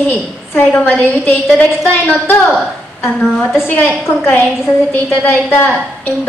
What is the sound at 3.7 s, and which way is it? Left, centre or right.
A woman's voice, left.